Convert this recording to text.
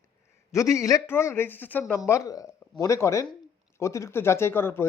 যদি electoral registration number মনে করেন অতিরিক্ত যাচাই করার প্রয়োজন।